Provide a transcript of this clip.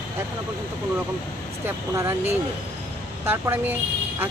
এখনও পর্যন্ত কোনো রকম স্টেপ ওনারা নেয়নি। তারপর আমি